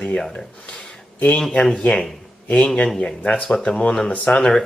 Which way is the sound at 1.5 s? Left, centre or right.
Centre.